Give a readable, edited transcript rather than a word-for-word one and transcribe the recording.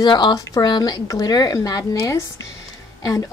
These are all from Glitter Madness. And